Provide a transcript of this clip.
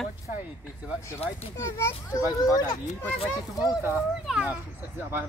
Pode cair, você vai ter que. Você vai devagarinho, depois você vai ter que voltar. Você vai.